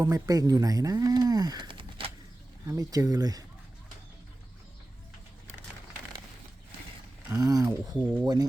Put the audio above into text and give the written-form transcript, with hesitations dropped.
แม่เป้งอยู่ไหนนะ หาไม่เจอเลย อ้าวโอ้โหอันนี้